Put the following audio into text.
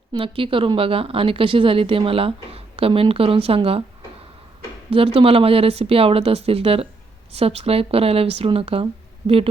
नक्की करून बघा आणि कशी झाली ते मला कमेंट करून सांगा. जर तुम्हाला माझ्या रेसिपी आवडत असतील तर सबस्क्राईब करायला विसरू नका. भेटू.